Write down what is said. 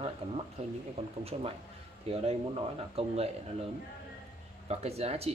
Lại còn mắc hơn những cái con công suất mạnh. Thì ở đây muốn nói là công nghệ nó lớn và cái giá trị.